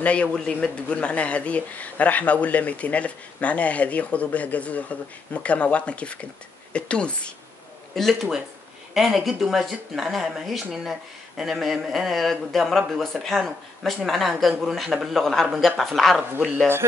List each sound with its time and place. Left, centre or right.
0.0 s speech: left
7.9 s speech: centre